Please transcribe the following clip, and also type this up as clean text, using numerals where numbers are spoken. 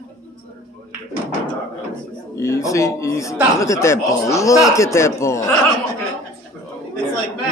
Easy, easy. Look at that ball. Look at that ball. It's like.